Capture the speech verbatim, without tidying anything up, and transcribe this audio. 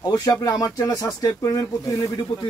অবশ্যই আপনারা আমার চ্যানেল সাবস্ক্রাইব করবেন, প্রতিদিনের ভিডিও প্রতিদিন।